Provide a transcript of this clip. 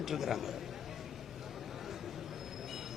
இருக்கிறாங்க.